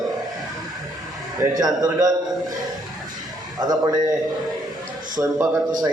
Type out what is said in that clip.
याच्या अंतर्गत आज आपण हे स्वयंपाकाचं साहित्य.